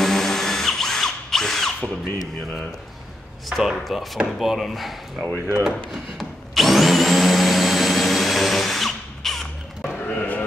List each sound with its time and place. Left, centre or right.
0.0 s drill: centre
3.4 s speech: centre
5.6 s speech: centre
6.1 s vacuum cleaner: centre
10.0 s a sound: left